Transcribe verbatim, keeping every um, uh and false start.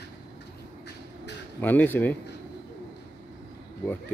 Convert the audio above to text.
Manis ini buah.